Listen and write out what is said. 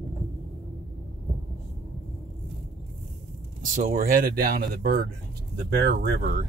So we're headed down to the Bear River.